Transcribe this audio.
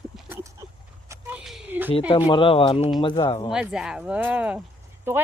ખેતરમાં રહેવાનું મજા આવે. મજા આવે. તો.